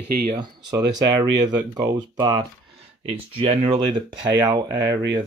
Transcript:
Here, so this area that goes bad, it's generally the payout area.